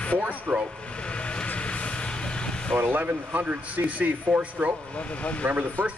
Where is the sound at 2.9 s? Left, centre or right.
Right.